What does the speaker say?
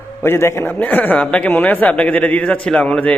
ওই যে দেখেন আপনি, আপনাকে মনে আছে আপনাকে যেটা দিতে চাচ্ছিলাম আমরা যে।